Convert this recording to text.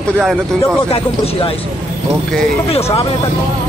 Autoridades, ¿no? Yo creo que hay complicidad ahí, sí. Ok. Sí, porque ellos saben esta cosa.